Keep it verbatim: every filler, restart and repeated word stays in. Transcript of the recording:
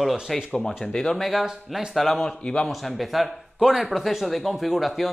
Solo seis coma ochenta y dos megas, la instalamos y vamos a empezar con el proceso de configuración.